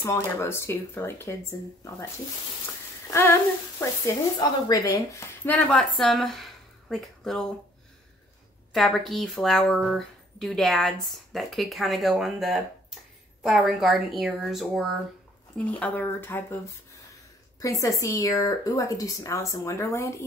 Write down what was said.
Small hair bows too for like kids and all that too. Let's see, I think it's all the ribbon. And then I bought some like little fabric-y flower doodads that could kind of go on the flower and garden ears or any other type of princessy ear. Ooh, I could do some Alice in Wonderland.